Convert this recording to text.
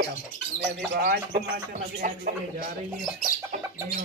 मैं अभी आज भी माशाल्लाह से एग लेने जा रही है।